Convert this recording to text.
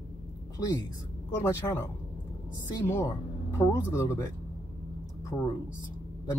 Please go to my channel, see more, peruse it a little bit. Peruse.